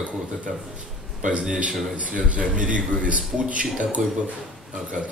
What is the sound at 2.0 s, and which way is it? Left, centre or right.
A man's voice, right.